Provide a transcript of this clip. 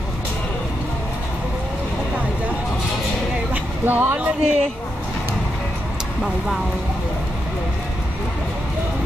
ร้อนนะที เบาๆ